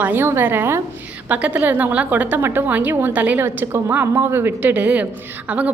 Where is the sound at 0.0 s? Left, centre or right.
Right.